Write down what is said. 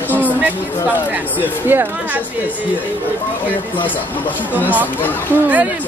Make it longer. Yeah. Don't have a big stomach. Very.